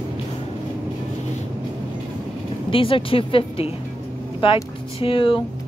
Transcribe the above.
These are $2.50. You buy two.